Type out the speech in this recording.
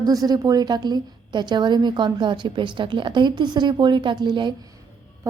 दुसरी पोळी टाकली, त्याच्यावरही मी कॉर्नफ्लॉवरची पेस्ट टाकली. आता ही तिसरी पोळी टाकलेली आहे.